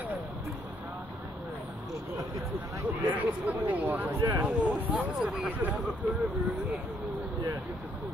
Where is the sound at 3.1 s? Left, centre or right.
Right.